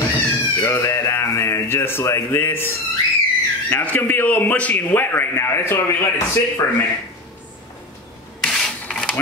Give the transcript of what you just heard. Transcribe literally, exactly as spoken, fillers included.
Throw that on there just like this. Now it's gonna be a little mushy and wet right now. That's why we let it sit for a minute.